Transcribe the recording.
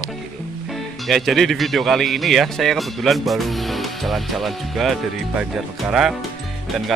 Gitu. Ya, jadi di video kali ini ya, saya kebetulan baru jalan-jalan juga dari Banjarnegara. Dan